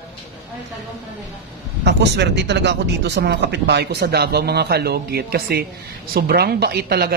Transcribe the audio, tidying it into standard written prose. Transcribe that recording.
Ako, swerte talaga ako dito sa mga kapitbahay ko sa Davao, mga kalugit, kasi sobrang bait talaga.